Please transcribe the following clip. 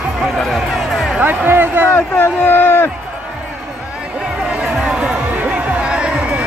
Dai Fede! Dai Fede!